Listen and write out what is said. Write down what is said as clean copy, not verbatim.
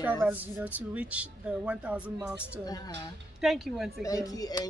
Subscribers, you know, to reach the 1,000 milestone. Thank you once again. Thank you.